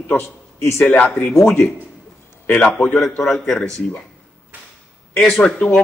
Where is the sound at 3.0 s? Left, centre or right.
Centre.